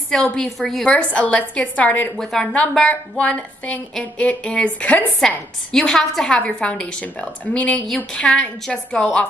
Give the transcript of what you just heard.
Still be for you. First, let's get started with our number one thing, and it is consent. You have to have your foundation built, meaning you can't just go off